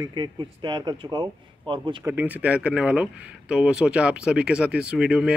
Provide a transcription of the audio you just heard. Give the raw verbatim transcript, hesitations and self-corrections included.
के कुछ तैयार कर चुका हूँ और कुछ कटिंग से तैयार करने वाला हूँ। तो वो सोचा आप सभी के साथ इस वीडियो में।